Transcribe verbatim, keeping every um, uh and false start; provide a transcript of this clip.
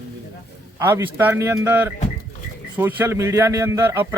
આ વિસ્તારની અંદર સોશિયલ મીડિયાની અંદર અપ્ર.